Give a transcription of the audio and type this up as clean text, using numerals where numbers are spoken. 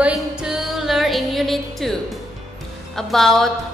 Going to learn in Unit 2 about